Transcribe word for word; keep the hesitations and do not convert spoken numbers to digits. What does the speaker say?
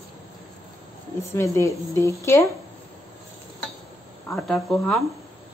इसमें दे दे के आटा को हम।